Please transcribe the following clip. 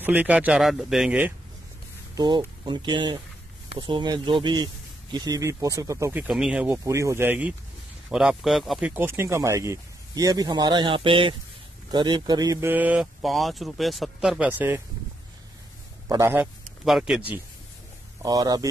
मूंगफली का चारा देंगे तो उनके पशुओं में जो भी किसी भी पोषक तत्व की कमी है वो पूरी हो जाएगी और आपकी कॉस्टिंग कम आएगी। ये अभी हमारा यहाँ पे करीब करीब 5 रुपये 70 पैसे पड़ा है पर केजी। और अभी।